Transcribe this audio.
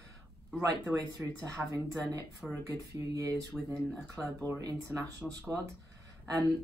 right the way through to having done it for a good few years within a club or international squad.